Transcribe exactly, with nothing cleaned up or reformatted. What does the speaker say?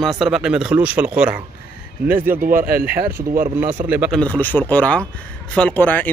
ناصر باقي ما دخلوش في القرعة. الناس ديال دوار آل الحارث ودوار بن ناصر اللي باقي ما دخلوش في القرعة، فالقرعه.